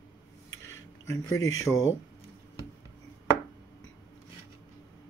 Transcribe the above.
I'm pretty sure.